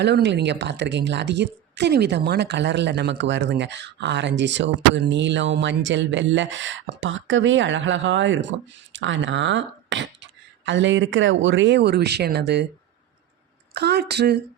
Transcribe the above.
பலூன்களை நீங்கள் பார்த்துருக்கீங்களா? அது எத்தனை விதமான கலரில் நமக்கு வருதுங்க. ஆரஞ்சு, சிவப்பு, நீலம், மஞ்சள், வெள்ளை, பார்க்கவே அழகழகாக இருக்கும். ஆனால் அதில் இருக்கிற ஒரே ஒரு விஷயம் என்னது? காற்று.